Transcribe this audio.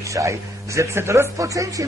Że przed rozpoczęciem